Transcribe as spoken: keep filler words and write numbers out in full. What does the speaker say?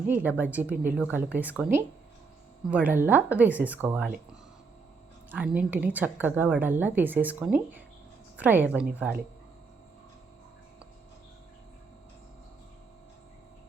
ఇలా బజ్జీ పిండిలో కలిపేసుకొని వడల్లా వేసేసుకోవాలి. అన్నింటినీ చక్కగా వడల్లా వేసేసుకొని ఫ్రై అవ్వనివ్వాలి.